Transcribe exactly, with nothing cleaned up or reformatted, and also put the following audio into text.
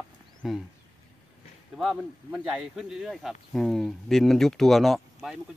อืม แต่ว่ามันมันใหญ่ขึ้นเรื่อยๆครับ อืมดินมันยุบตัวเนาะ ใบมันก็